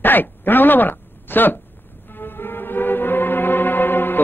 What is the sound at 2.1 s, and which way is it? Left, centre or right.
Music, left.